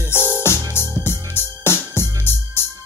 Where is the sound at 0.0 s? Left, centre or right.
Left.